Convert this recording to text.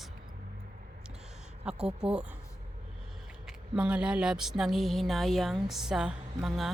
Ako po, mga lalabs, nanghihinayang sa mga